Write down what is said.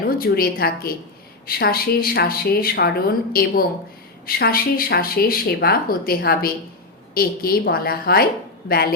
জুড়ে থাকে। শ্বাসে শ্বাসে স্মরণ এবং শ্বাসে শ্বাসে সেবা হতে হবে। একেই বলা হয় ব্যালেন্স।